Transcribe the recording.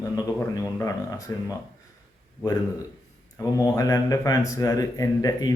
എന്നൊക്കെ പറഞ്ഞുകൊണ്ടാണ് ആ സിനിമ വരുന്നത്. അപ്പോൾ മോഹൻലാലിന്റെ ഫാൻസുകാർ എന്റെ ഈ